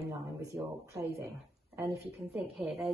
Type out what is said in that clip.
In line with your clothing. And if you can think here,